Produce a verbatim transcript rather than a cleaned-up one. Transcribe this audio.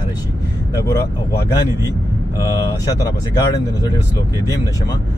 شي. دا ګوره غواګانې دي، شاته راپسې ګاډی هم دی، نو زه ډېر slow کېدی هم نه شم.